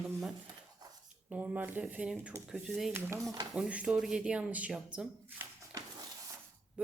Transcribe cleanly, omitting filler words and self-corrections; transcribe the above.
Ben. Normalde fenim çok kötü değildir ama 13 doğru 7 yanlış yaptım.